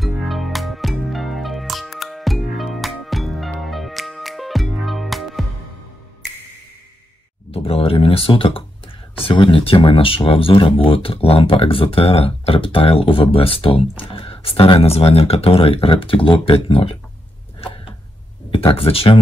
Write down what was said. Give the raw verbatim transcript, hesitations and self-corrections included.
Доброго времени суток! Сегодня темой нашего обзора будет лампа Exoterra Reptile U V B сто, старое название которой ReptiGlo пять ноль. Итак, зачем